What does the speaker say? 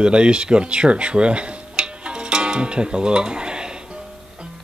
That I used to go to church with. Let me take a look.